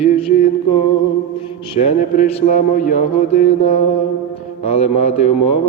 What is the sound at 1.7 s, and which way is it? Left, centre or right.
Mantra, centre.